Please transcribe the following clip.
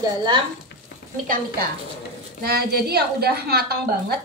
Dalam mika-mika. Nah, jadi yang udah matang banget.